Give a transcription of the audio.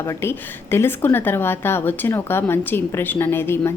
కాబట్టి తెలుసుకున్న తర్వాత వచ్చిన ఒక మంచి ఇంప్రెషన్ అనేది, మంచి.